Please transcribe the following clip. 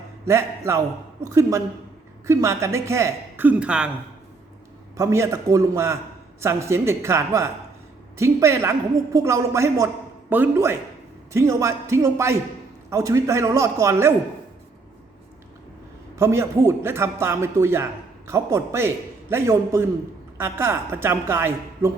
และเราก็ขึ้นมากันได้แค่ครึ่งทาง พระเมียตะโกนลงมา สั่งเสียงเด็ดขาดว่า ทิ้งเป้หลังของพวกเราลงไปให้หมด ปืนด้วย ทิ้งเอาไว้ทิ้งลงไป เอาชีวิตให้เรารอดก่อนเร็ว พระเมียพูดและทำตามเป็นตัวอย่าง เขาปลดเป้และโยนปืนอาก้าประจำกายลง